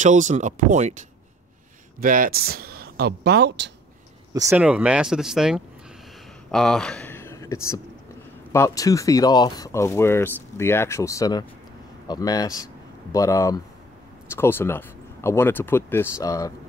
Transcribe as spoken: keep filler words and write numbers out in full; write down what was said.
Chosen a point that's about the center of mass of this thing. Uh, it's about two feet off of where's the actual center of mass, but um, it's close enough. I wanted to put this uh,